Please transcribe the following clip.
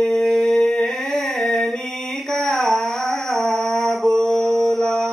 निका बोल।